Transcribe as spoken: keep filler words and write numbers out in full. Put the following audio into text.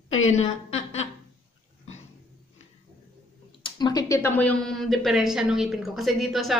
Ayan na. Ah, ah. Makikita mo yung diferensya ng ngipin ko. Kasi dito sa